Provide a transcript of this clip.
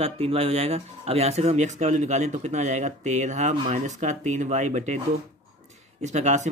का 3y हो जाएगा। अब यहाँ से अगर हम x का वैल्यू निकालें तो कितना आ जाएगा, 13 माइनस का 3y बटे 2। इस प्रकार से।